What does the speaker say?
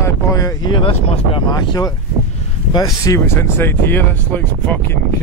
Bad boy out here, this must be immaculate. Let's see what's inside here. This looks fucking